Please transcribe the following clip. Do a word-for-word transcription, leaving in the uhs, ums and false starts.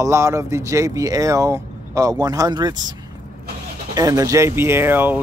A lot of the J B L uh, one hundreds and the J B L.